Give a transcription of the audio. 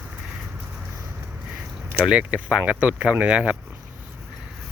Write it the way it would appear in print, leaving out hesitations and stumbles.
เขาเรียกจะฝังกระตุดเข้าเนื้อครับ